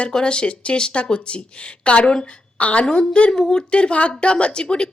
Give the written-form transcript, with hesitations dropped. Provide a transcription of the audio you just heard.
করার চেষ্টা করছি, কারণ আনন্দের মুহূর্তের ভাগটা আমার জীবনে।